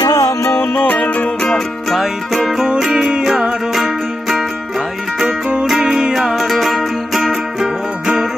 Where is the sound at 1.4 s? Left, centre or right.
Centre.